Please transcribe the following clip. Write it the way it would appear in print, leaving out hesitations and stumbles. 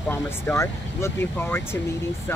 PharmaStart. Looking forward to meeting some